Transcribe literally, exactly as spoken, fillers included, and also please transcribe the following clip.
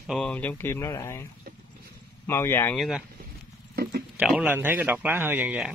Ô, giống kim nó lại mau vàng như ta. Chỗ lên thấy cái đọt lá hơi vàng vàng.